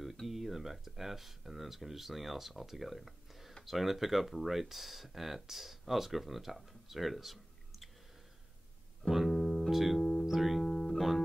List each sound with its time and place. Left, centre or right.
0.3 s speech: centre
9.1 s music: centre
9.7 s speech: centre
10.2 s music: centre
10.6 s music: centre
11.0 s music: centre